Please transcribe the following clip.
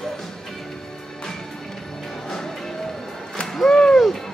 Woo!